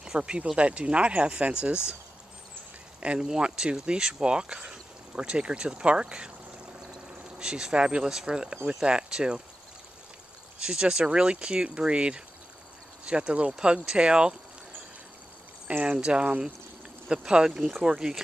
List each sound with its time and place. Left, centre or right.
0.0 s speech: centre
3.0 s speech: right
10.6 s speech: centre
15.8 s speech: right